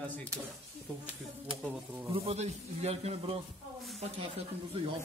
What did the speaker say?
Kirib o'qib o'tiraveraman. Gruppada ilgari kuni birov kayfiyatim bo'lsa.